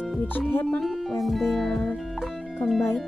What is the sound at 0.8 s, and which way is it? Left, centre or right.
Music, centre.